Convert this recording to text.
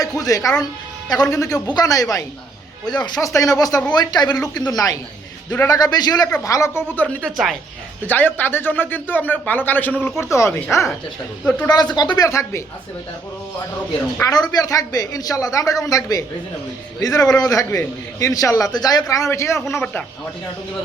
খুঁজে, কারণ এখন কিন্তু কেউ বোকা নাই ভাই, ওই যে সস্তা কিনা বস্তা ওই টাইপের লোক কিন্তু নাই। দুটো টাকা বেশি হলে একটা ভালো কবুতর নিতে চায়। তো যাই হোক, তাদের জন্য কিন্তু আপনার ভালো কালেকশনগুলো করতে হবে। হ্যাঁ, চেষ্টা করব। তো টোটাল আছে কত পেয়ার থাকবে? আছে ভাই, তারপরও 18 পেয়ারের মতো। 18 পেয়ার থাকবে ইনশাল্লাহ। দামটা কেমন থাকবে? রিজনেবল দিছি ভাই। রিজনেবলের মধ্যে থাকবে ইনশাল্লাহ। তো যাই হোক, রানা ভাই, ঠিকানা, ফোন নাম্বারটা? আমার ঠিকানা টঙ্গী।